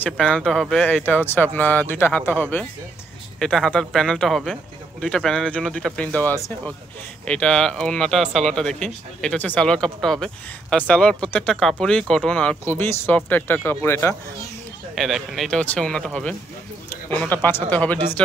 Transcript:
প্যানেলটা হবে, এটা হচ্ছে আপনার দুইটা হাতা হবে, এটা হাতার প্যানেলটা হবে, দুইটা প্যানেলের জন্য দুইটা প্রিন্ট দেওয়া আছে। এটা ওড়নাটা, সালোয়ারটা দেখি, এটা হচ্ছে সালোয়ার কাপড়টা হবে। আর সালোয়ার প্রত্যেকটা কাপড়ই কটন আর খুবই সফট একটা কাপড় এটা। এই দেখেন, এটা হচ্ছে ওড়নাটা হবে, ওড়নাটা পাঁচ হাতে হবে, ডিজিটাল।